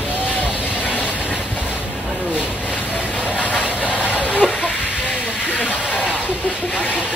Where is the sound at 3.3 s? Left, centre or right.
Left.